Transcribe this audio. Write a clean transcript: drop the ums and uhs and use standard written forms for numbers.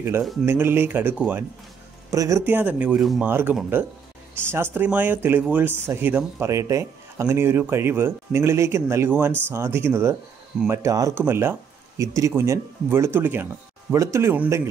നിങ്ങളിലേക്ക് അടുക്കുവാൻ പ്രകൃത്യാ തന്നെ ഒരു മാർഗമുണ്ട്. ശാസ്ത്രീയമായ തെളിവുകൾ സഹിതം പറയട്ടെ, അങ്ങനെയൊരു കഴിവ് നിങ്ങളിലേക്ക് നൽകുവാൻ സാധിക്കുന്നത് മറ്റാർക്കുമല്ല, ഇത്തിരി കുഞ്ഞൻ വെളുത്തുള്ളിക്കാണ്. വെളുത്തുള്ളി ഉണ്ടെങ്കിൽ.